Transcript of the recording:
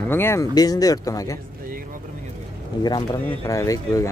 Bunga ham benzinda yuribdimi aka? 21 ming yurgan. 21 ming пробег bo'lgan.